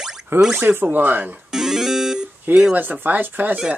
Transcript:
Who's for one? He was the vice president.